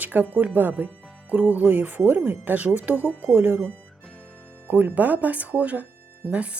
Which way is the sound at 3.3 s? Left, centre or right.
Right.